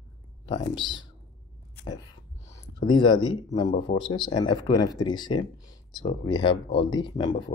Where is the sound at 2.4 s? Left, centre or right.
Centre.